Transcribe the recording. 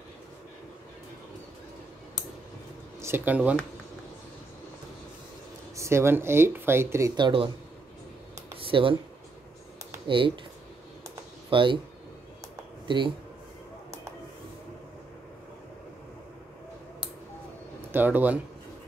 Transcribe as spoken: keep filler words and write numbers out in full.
Second one seven eight five three, third one seven eight five three, third one.